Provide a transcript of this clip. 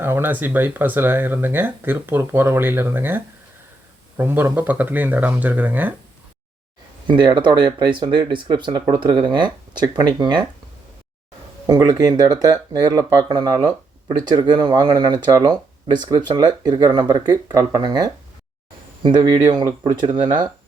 அவினாசி பைபாஸில் இருந்துங்க, திருப்பூர் போகிற வழியில் இருந்துங்க, ரொம்ப ரொம்ப பக்கத்துலேயே இந்த இடம் அமைஞ்சிருக்குதுங்க. இந்த இடத்தோடைய ப்ரைஸ் வந்து டிஸ்கிரிப்ஷனில் கொடுத்துருக்குதுங்க, செக் பண்ணிக்கோங்க. உங்களுக்கு இந்த இடத்த நேரில் பார்க்கணுன்னாலும் பிடிச்சிருக்குன்னு வாங்கணும்னு நினச்சாலும் டிஸ்கிரிப்ஷனில் இருக்கிற நம்பருக்கு கால் பண்ணுங்கள். இந்த வீடியோ உங்களுக்கு பிடிச்சிருந்துன்னா.